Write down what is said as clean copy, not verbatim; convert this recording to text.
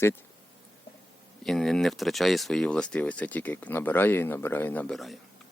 І не втрачає свої властивості, тільки набирає і набирає і набирає.